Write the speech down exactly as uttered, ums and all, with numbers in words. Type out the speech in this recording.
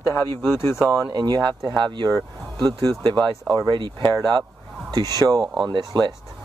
To have your Bluetooth on, and you have to have your Bluetooth device already paired up to show on this list.